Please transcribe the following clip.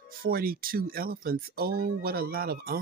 42 elephants. Oh, what a lot of.